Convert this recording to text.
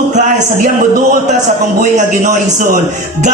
Christ, sa diyang moduol ta sa atong buhi nga Ginoo, igsoon.